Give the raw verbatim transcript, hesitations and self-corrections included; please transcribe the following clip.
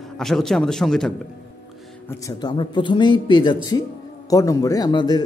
আশা করছি আমাদের সঙ্গে থাকবেন। আচ্ছা, তো আমরা প্রথমেই পেয়ে যাচ্ছি ক নম্বরে আমাদের।